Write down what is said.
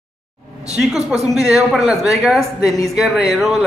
Chicos, pues un video para Las Vegas, Denise Guerrero.